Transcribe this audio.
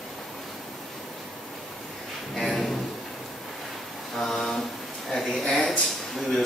And at the end, we will